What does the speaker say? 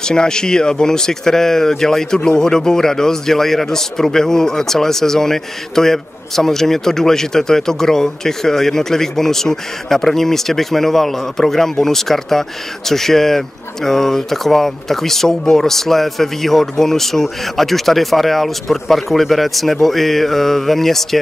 Přináší bonusy, které dělají tu dlouhodobou radost, dělají radost v průběhu celé sezóny. To je samozřejmě to důležité, to je to gro těch jednotlivých bonusů. Na prvním místě bych jmenoval program Bonus Karta, což je takový soubor slev, výhod, bonusů, ať už tady v areálu Sportparku Liberec nebo i ve městě.